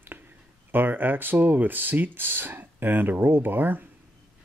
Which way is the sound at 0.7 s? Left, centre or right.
Right.